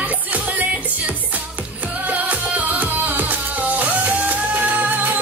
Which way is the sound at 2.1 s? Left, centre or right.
Right.